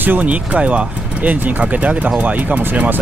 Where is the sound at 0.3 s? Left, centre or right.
Right.